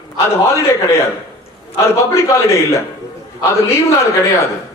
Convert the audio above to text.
அது ஹாலிடே கிடையாது, அது பப்ளிக் ஹாலிடே இல்ல, அது லீவ் நாள் கிடையாது.